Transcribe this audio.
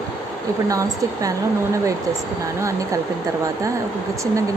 ఇప్పుడు non stick ప్యాన్లో నూనె వేడి చేసుకున్నాను. అన్నీ కలిపిన తర్వాత ఒక చిన్న గిన్నె.